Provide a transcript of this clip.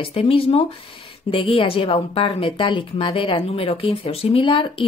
Este mismo. De guías lleva un par metallic madera número 15 o similar y